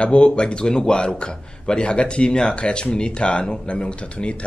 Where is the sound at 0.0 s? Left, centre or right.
Left.